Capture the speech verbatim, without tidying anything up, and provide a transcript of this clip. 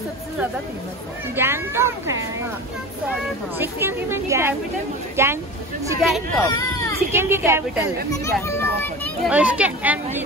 सबसे ज्यादा फेमस है। गैंगटॉक है। हाँ, सॉरी, हाँ। सिक्किम में कैपिटल गैंग गैंगटॉक, सिक्किम की कैपिटल है। और इसके एम।